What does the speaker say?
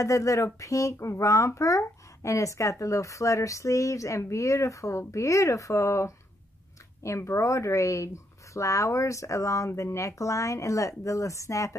The little pink romper, and it's got the little flutter sleeves and beautiful, beautiful embroidered flowers along the neckline. And look, the little snap.